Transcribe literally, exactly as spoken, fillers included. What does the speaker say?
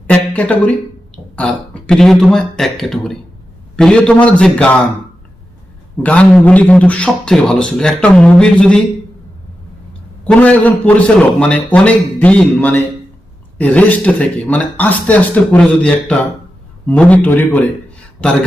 এক ক্যাটাগরি আর প্রিয়তমা এক ক্যাটাগরি। প্রিয়তমার যে গান, গানগুলি কিন্তু সব থেকে ভালো ছিল। একটা মুভির যদি কোনো একজন পরিচালক মানে অনেক দিন মানে রেস্ট থেকে মানে আস্তে আস্তে করে যদি একটা মুভি তৈরি করে, তার।